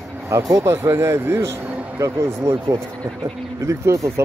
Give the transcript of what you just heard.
А кот охраняет, видишь, какой злой кот. Или кто это?